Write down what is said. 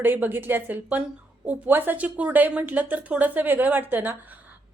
बघितली असेल, पण उपवासाची कुरडई म्हटलं तर थोडंसं वेगळं वाटतं ना.